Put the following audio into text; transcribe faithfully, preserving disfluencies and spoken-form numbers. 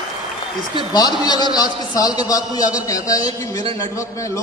इसके बाद भी अगर आज के साल के बाद कोई अगर कहता है कि मेरे नेटवर्क में लोग।